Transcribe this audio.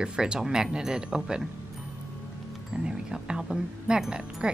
Your fridge all magneted open. And there we go, album magnet. Great.